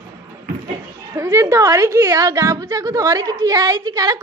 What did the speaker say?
ସେ ଧରିକି ଆଉ ଗାମୁଛାକୁ ଧରିକି ଠିଆ ହେଇଛି କାଳେ।